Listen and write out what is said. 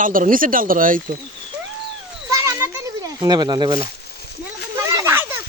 ডাল ধরো, নিচের ডাল ধরো, এই তো। নেবে না, নেবে না।